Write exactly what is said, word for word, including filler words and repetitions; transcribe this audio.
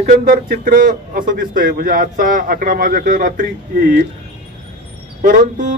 एकंदर चित्र असं दिसतंय, म्हणजे आजचा आकडा माझ्याकडे रात्री येईल, परंतु.